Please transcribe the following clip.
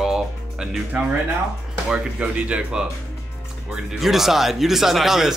All at Nuketown right now, or I could go DJ a club. We're gonna do. You decide. You decide in the comments.